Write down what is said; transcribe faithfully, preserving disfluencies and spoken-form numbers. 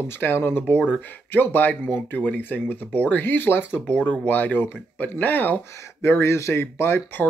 Down on the border. Joe Biden won't do anything with the border. He's left the border wide open. But now there is a bipartisan